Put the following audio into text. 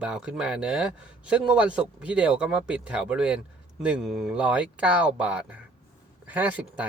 ขึ้นมาเนอะซึ่งเมื่อวันศุกร์พี่เดลก็มาปิดแถวบริเวณ 109 บาท 50 ตังค์